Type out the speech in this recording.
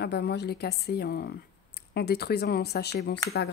Ah bah moi je l'ai cassé en détruisant mon sachet. Bon, c'est pas grave.